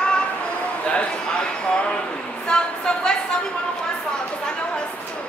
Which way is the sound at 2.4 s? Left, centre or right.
Centre.